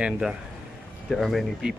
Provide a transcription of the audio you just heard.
And there are many people.